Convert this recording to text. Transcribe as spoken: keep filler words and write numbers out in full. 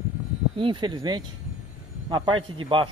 Infelizmente, na parte de baixo.